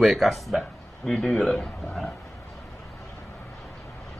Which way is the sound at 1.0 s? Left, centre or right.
Centre.